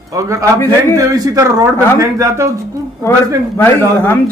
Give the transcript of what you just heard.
अगर आप फेंकते हो इसी तरह रोड पे फेंक जाते हो और भाई हम।